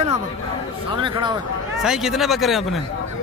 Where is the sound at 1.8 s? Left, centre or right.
Centre.